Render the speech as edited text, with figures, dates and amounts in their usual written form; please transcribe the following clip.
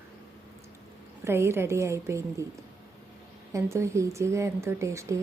Fry ready అయిపోయింది. ఎంతో ఈజీగా, ఎంతో టేస్టీగా.